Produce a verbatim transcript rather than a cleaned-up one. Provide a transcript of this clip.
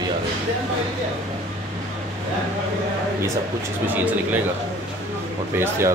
ये सब कुछ इस मशीन से निकलेगा और पेस्ट तैयार।